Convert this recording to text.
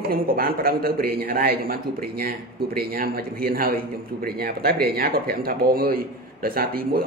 ខ្ញុំក៏បានប្តឹងទៅព្រះរាជអាជ្ញាដែរខ្ញុំបានជួបព្រះរាជអាជ្ញាមួយជំហានហើយខ្ញុំជួបព្រះរាជអាជ្ញាប៉ុន្តែព្រះរាជអាជ្ញាគាត់ប្រាប់ថាបងអើយដោយសារទី1។